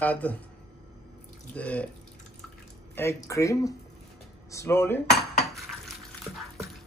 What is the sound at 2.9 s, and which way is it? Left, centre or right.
Speech, centre.